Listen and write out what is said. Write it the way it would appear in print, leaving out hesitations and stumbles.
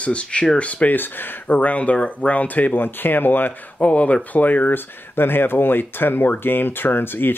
Chair space around the round table in Camelot. All other players then have only 10 more game turns each.